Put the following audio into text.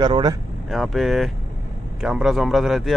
का रोड है, यहाँ पे कैमराज वैमराज रहती है।